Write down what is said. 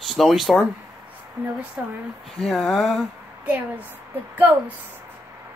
Snowy Storm? Nova Storm. Yeah. There was the ghost.